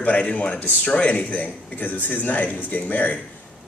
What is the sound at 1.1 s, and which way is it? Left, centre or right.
Speech, left.